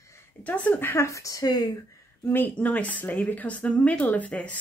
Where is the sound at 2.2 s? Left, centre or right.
Left.